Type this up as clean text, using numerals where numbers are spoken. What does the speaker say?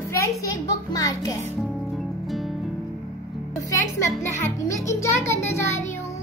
Friends, ये एक book mark है। तो फ्रेंड्स, मैं अपना हैप्पी मील एंजॉय करने जा रही हूँ।